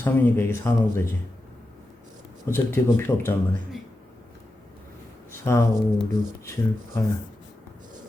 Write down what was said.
3이니까 이게 4 넣어도 되지. 어차피 뒤에 건 필요 없단 말이야. 4, 5, 6, 7, 8.